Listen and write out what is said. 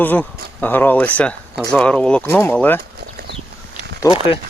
Гралися з агроволокном, але трохи.